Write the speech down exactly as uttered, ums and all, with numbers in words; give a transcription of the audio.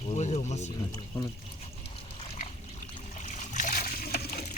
ওই যে মাছ।